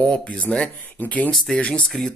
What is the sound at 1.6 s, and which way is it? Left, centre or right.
Speech, left.